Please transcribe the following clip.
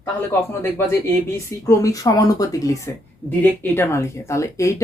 তাহলে কখনো দেখবা যে ABC ক্রমিক সমানুপাতিক লিখছে, ডিরেক্ট এটা না লিখে, তাহলে এইটা।